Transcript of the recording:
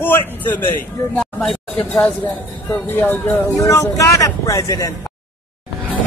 Important to me. You're not my fucking president. For real, you're a loser. You don't got a president.